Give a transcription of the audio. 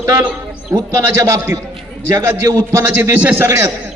Total उत्पन्नाच्या बाबतीत जगात जे उत्पन्नाचे देश आहेत सगळ्यात.